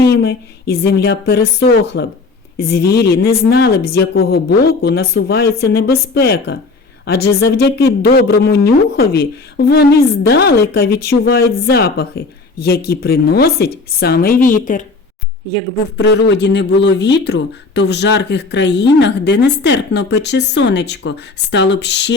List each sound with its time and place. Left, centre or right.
0.0 s speech: left
16.0 s speech: left